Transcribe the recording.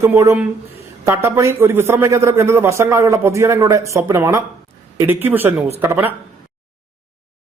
മ്പോഴും കട്ടപ്പനയിൽ ഒരു വിശ്രമ കേന്ദ്രം എന്നത് വർഷങ്ങളായുള്ള പൊതുജനങ്ങളുടെ സ്വപ്നമാണ്. Idukki vision news, Kattappana.